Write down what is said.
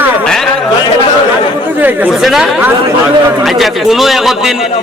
হ্যাঁ, উঠছে না? আচ্ছা, কোনো একদিন।